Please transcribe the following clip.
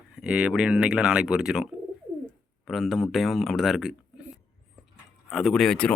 எப்படியும் இன்றைக்கெல்லாம் நாளைக்கு பொரிச்சிடும். அப்புறம் இந்த முட்டையும் அப்படி தான் இருக்குது, அது கூட வச்சிரும்.